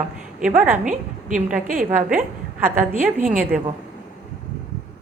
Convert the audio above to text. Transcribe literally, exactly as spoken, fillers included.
এবার আমি ডিমটাকে এভাবে হাতা দিয়ে ভেঙে দেব।